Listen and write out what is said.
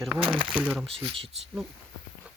Червоним кольором свічиться. Ну,